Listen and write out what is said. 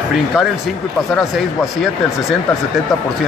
Brincar el 5 y pasar a 6 o a 7, el 60, al 70%.